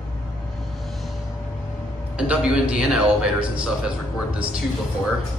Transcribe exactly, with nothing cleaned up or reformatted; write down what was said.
And W Indiana Elevators and stuff has recorded this too before.